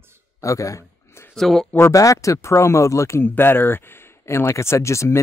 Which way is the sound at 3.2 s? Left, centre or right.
Left.